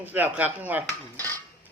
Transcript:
แซ่บคักจังวะ